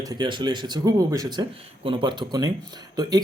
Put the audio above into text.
থেকে আসলে এসেছে, হুবহু এসেছে, কোনো পার্থক্য নেই। তো।